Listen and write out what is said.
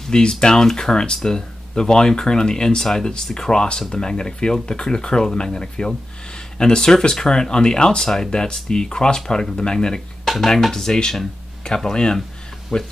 These bound currents, the volume current on the inside, that's the cross of the magnetic field, the curl of the magnetic field, and the surface current on the outside, that's the cross product of the magnetization, capital M, with